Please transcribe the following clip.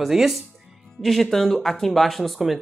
Fazer isso? Digitando aqui embaixo nos comentários.